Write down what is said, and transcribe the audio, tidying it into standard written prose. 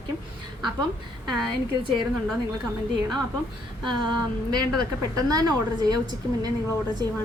അപ്പം എനിക്കിത് ചേരുന്നുണ്ടോ നിങ്ങൾ കമൻറ്റ് ചെയ്യണം. അപ്പം വേണ്ടതൊക്കെ പെട്ടെന്ന് തന്നെ ഓർഡർ ചെയ്യുക. ഉച്ചയ്ക്ക് മുന്നേ നിങ്ങൾ ഓർഡർ ചെയ്യുവാണെങ്കിൽ.